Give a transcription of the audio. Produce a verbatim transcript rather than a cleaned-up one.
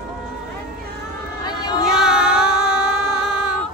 안녕.